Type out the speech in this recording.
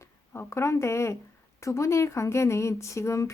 그런데 두 분의 관계는 지금